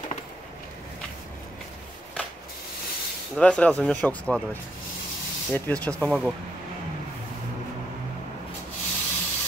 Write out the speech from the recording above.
Давай сразу мешок складывать. Я тебе сейчас помогу.